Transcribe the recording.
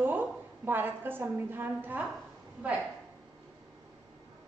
जो भारत का संविधान था वह।